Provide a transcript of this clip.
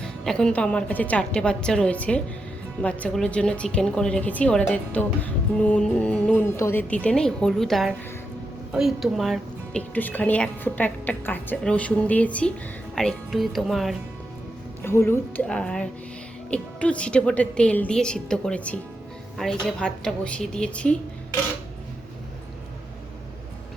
এখন তো আমার কাছে 4টে বাচ্চা রয়েছে, বাচ্চাগুলোর জন্য চিকেন করে রেখেছি। ওদের তো নুন তো ওদের দিতে নেই, হলুদ আর ওই তোমার একটুখানি এক ফোঁটা একটা কাঁচা রসুন দিয়েছি, আর একটু তোমার হলুদ আর একটু ছিটে ফোটে তেল দিয়ে সিদ্ধ করেছি। আর এই যে ভাতটা বসিয়ে দিয়েছি।